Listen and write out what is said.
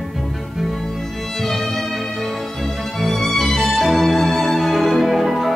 (no speech)